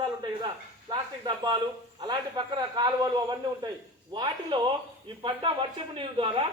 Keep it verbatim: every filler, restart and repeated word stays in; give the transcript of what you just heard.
ఉంటాయి కదా, ప్లాస్టిక్ డబ్బాలు, అలాంటి పక్కన కాలువలు అవన్నీ ఉంటాయి. వాటిలో ఈ పడ్డ వర్షపు నీరు ద్వారా.